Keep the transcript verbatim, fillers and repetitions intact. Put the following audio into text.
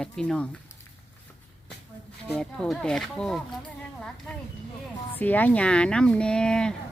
พี่น้อง แดดโพดแดดโพ เสียหญ้าน้ำแน่